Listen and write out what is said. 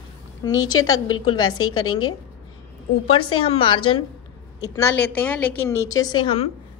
नीचे तक बिल्कुल वैसे ही करेंगे। ऊपर से हम मार्जिन इतना लेते हैं, लेकिन नीचे से हम